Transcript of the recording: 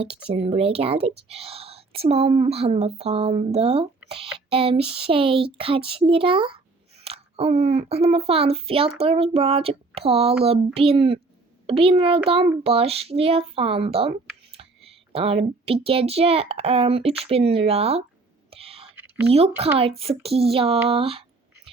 İçin buraya geldik. Tamam hanımefendi. Şey kaç lira? Hanımefendi, fiyatlarımız birazcık pahalı. 1000 liradan başlıyor efendim. Yani bir gece 3000 lira. Yok artık ya.